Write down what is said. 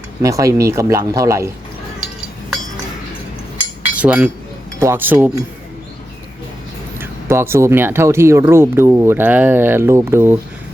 ไม่ค่อยมีกำลังเท่าไหร่ ส่วนปลอกสูบเนี่ยเท่าที่รูปดูนะรูปดู